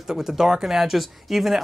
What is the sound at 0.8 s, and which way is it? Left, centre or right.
Speech, centre.